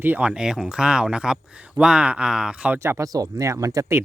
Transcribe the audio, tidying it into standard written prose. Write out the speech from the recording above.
ที่อ่อนแอของข้าวนะครับ ว่าเขาจะผสมเนี่ยมันจะติด